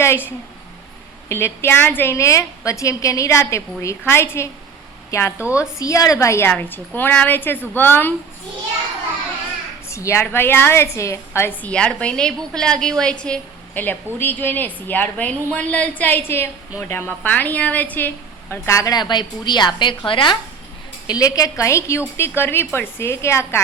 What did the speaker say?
જાય છે. એટલે ત્યાં જઈને પછી એમ કે નિરાતે પૂરી ખાય છે. ત્યાં તો શિયાળભાઈ આવે છે. કોણ આવે છે, શુભમ? શિયાળભાઈ આવે છે. હવે શિયાળભાઈને ભૂખ લાગી હોય છે, એટલે પૂરી જોઈને શિયાળભાઈનું મન લલચાય છે, મોઢામાં પાણી આવે છે. પણ કાગડાભાઈ પૂરી આપે ખરા? એટલે કે કંઈક યુક્તિ કરવી પડશે કે આ.